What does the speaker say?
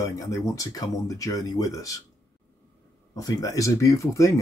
and they want to come on the journey with us. I think that is a beautiful thing.